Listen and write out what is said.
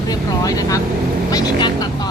เรียบร้อยนะครับ ไม่มีการตัดต่อ